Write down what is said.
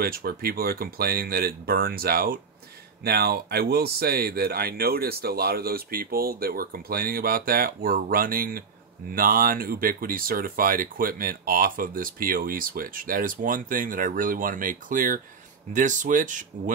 Switch where people are complaining that it burns out. Now, I will say that I noticed a lot of those people that were complaining about that were running non-Ubiquiti certified equipment off of this PoE switch. That is one thing that I really want to make clear. This switch will